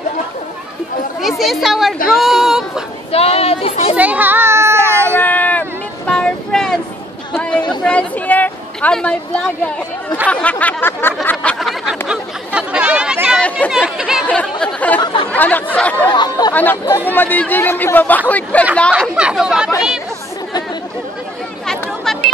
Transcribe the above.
This is our group. So this is Say hi. Our meet my friends. My friends here are my vlogger. Anak ko kumadijing ang ibabawik pa laon.